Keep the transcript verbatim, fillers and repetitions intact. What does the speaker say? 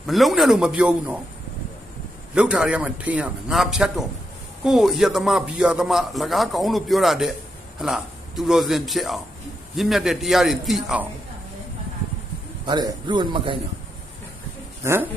မလုံးနဲ့လို့မပြောဘူးနော်။လှုပ်ထားရမှထိန်းရမယ်ငါဖြတ်တော့မယ်ကိုယ့်ရက်သမားဘီယာသမားလကားကောင်းလို့ပြောတာတဲ့ဟလာသူတော်စင်ဖြစ်အောင်မြင့်မြတ်တဲ့တရားတွေသိအောင်ဗါလေဘလို့မခိုင်းတာဟမ်။